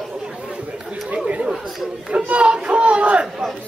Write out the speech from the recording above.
Come on, Colin!